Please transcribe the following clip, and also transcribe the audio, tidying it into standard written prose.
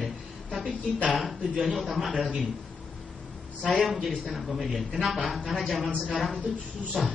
Tapi kita tujuannya utama adalah gini. Saya menjadi stand up comedian. Kenapa? Karena zaman sekarang itu susah.